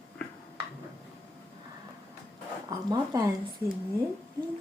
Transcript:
Ama ben seni.